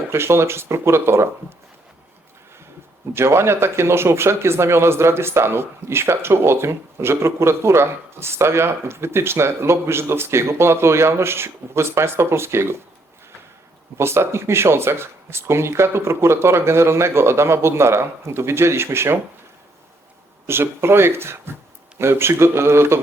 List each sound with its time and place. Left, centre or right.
0.1 s speech: right
3.2 s speech: right
14.0 s speech: right
20.5 s speech: right